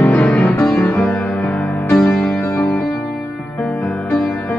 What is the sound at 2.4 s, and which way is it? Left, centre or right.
Music, left.